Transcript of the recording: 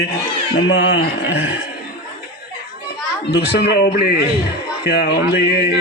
ನಮ್ಮ ದುಗ್ಗಸಂದ್ರ ಹೋಬಳಿ ಒಂದು.